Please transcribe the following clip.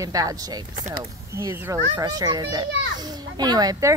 In bad shape, so he's really frustrated that anyway, they're